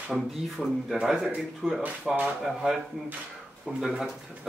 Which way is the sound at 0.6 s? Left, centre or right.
Centre.